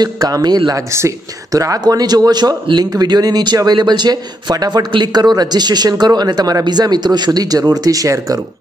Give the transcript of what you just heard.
કામે લાગશે. તો રાહ કોની જોવો છો? લિંક વિડીયોની નીચે અવેલેબલ છે. ફટાફટ ક્લિક કરો, રજિસ્ટ્રેશન કરો અને તમારા બીજા મિત્રો સુધી જરૂરથી શેર કરો.